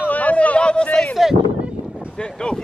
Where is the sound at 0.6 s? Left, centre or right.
Left.